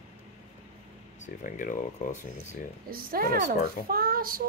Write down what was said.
See if I can get a little closer and you can see it. Is that a fossil?